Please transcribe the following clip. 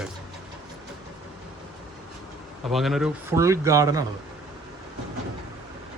അപ്പോൾ അങ്ങനെ ഒരു ഫുൾ ഗാർഡനാണത്.